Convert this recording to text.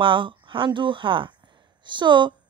Handle her. So.